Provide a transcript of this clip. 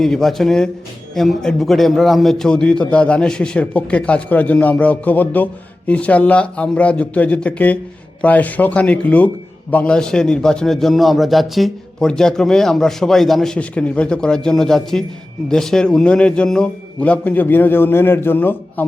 নির্বাচনে অ্যাডভোকেট এমরান আহমেদ চৌধুরী তথা ধানের শীষের পক্ষে কাজ করার জন্য আমরা ঐক্যবদ্ধ। ইনশাআল্লাহ আমরা যুক্তরাজ্য থেকে প্রায় শখানেক লোক বাংলাদেশে নির্বাচনের জন্য আমরা যাচ্ছি। পর্যায়ক্রমে আমরা সবাই ধানের শীষকে নির্বাচিত করার জন্য যাচ্ছি। দেশের উন্নয়নের জন্য, গোলাপগঞ্জ বিয়ানীবাজার উন্নয়নের জন্য।